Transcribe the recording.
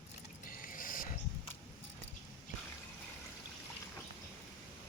(no speech)